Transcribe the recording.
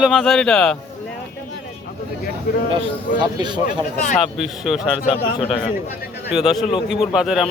মাঝারিটা 2600, 2600, 2650 টাকা। প্রিয় দর্শক, লক্ষ্মীপুর বাজারে।